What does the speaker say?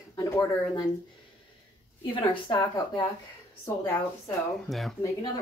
An order, and then even our stock out back sold out. So make another.